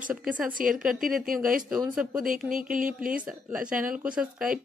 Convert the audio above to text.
सबके साथ शेयर करती रहती हूँ गाइस। तो उन सबको देखने के लिए प्लीज़ चैनल को सब्सक्राइब।